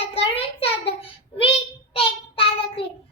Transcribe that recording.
करून साधं. We take.